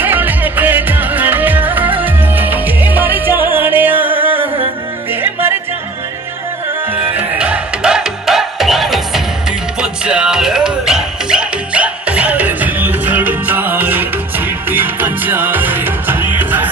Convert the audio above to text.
लेके जानिया, वे मर जानिया, वे मर जानिया। सीटी बजाए, दिल धड़काए, सीटी बजाए।